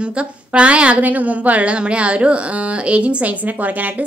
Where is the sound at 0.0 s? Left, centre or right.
Right.